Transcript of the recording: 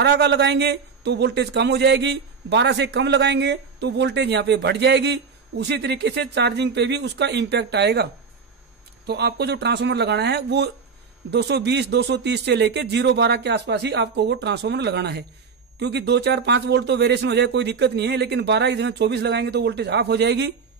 का लगाएंगे तो वोल्टेज कम हो जाएगी, 12 से कम लगाएंगे तो वोल्टेज यहाँ पे बढ़ जाएगी। उसी तरीके से चार्जिंग पे भी उसका इम्पैक्ट आएगा। तो आपको जो ट्रांसफार्मर लगाना है वो 220, 230 से लेके 0-12 के आसपास ही आपको वो ट्रांसफार्मर लगाना है, क्योंकि 2, 4, 5 वोल्ट तो वेरिएशन हो जाए कोई दिक्कत नहीं है, लेकिन 12 की जगह 24 लगाएंगे तो वोल्टेज हाफ हो जाएगी।